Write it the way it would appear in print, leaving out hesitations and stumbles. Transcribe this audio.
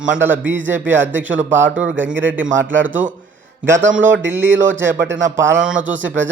మండల బీజేపీ అధ్యక్షులు పాటూరు గంగిరెడ్డి మాట్లాడుతూ గతంలో ఢిల్లీలో చేపట్టిన పాలనను చూసి ప్రజలు.